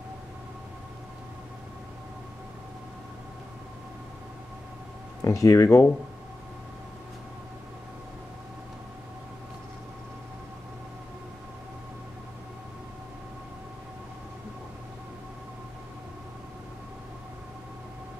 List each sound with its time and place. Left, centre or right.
5.2 s speech: left